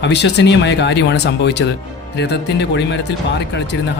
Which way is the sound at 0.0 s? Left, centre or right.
Left.